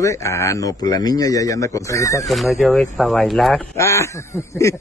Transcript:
Ah, no, pues la niña ya anda con... Ahorita que no llueve es para bailar. Ah.